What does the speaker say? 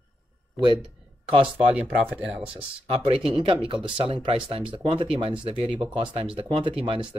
with cost volume profit analysis. Operating income equal to selling price times the quantity minus the variable cost times the quantity minus the